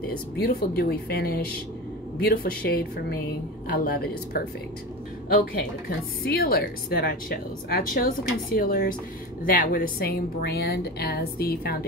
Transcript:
This beautiful dewy finish, beautiful shade for me. I love it. It's perfect. Okay, the concealers that I chose. I chose the concealers that were the same brand as the foundation.